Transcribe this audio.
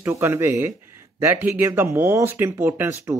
To convey that he gave the most importance to.